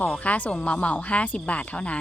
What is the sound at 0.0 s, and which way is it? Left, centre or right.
A woman's voice, left.